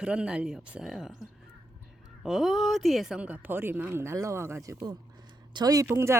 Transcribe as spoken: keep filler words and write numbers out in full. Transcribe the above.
그런 난리 없어요. 어디에선가 벌이 막 날라와 가지고 저희 봉자.